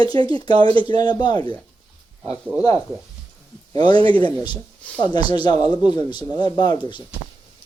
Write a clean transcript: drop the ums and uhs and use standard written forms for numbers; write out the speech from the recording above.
Git kahvedekilerine bağır diyor. Haklı, o da haklı. E oraya da gidemiyorsun. Ondan sonra zavallı buldu Müslümanlar bağır dursun.